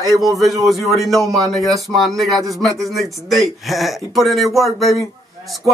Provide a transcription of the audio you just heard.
A1 Visuals, you already know my nigga. That's my nigga. I just met this nigga today. He put in work, baby. Squad.